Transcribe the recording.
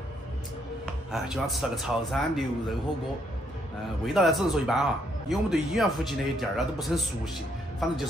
哎，今晚吃了个潮汕牛肉火锅，味道呢只能说一般哈，因为我们对医院附近的店儿呢都不是很熟悉，反正就是。